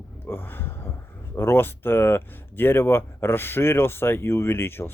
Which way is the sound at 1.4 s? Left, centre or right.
Left.